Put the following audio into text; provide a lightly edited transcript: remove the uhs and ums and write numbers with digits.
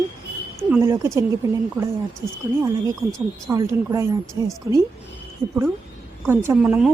అందులోకి శనగపిండిని కూడా యాడ్ చేసుకొని, అలాగే కొంచెం సాల్ట్ని కూడా యాడ్ చేసుకొని, ఇప్పుడు కొంచెం మనము.